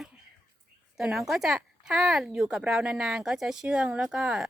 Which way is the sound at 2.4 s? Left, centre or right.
Centre.